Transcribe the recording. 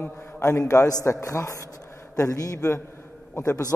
Einen Geist der Kraft, der Liebe und der Besonnenheit.